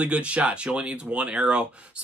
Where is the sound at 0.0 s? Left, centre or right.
Right.